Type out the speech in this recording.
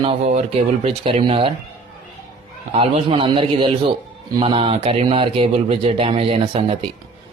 Of our cable bridge Karimnagar. Almost మన అందరికీ తెలుసు మన కరీంనగర్ cable bridge damage అయిన సంగతి.